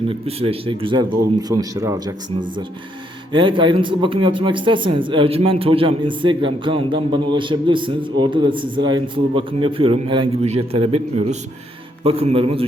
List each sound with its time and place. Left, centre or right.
0.1 s speech: right
3.3 s speech: centre